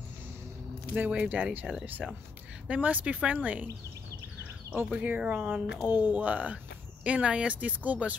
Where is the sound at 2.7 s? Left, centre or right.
Right.